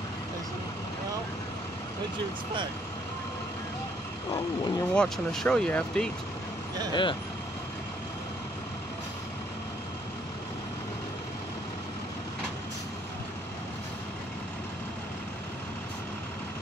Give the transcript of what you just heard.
I said, well, what'd you expect? Well, when you're watching a show, you have to eat. Yeah. Yeah.